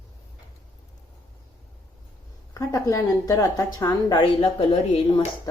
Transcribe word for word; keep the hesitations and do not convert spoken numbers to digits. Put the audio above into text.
हा टाकल्यानंतर आता छान डाळीला कलर येईल मस्त.